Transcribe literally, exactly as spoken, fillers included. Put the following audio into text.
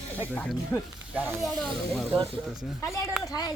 দেখেন মার্বেল করতেছে। খালি।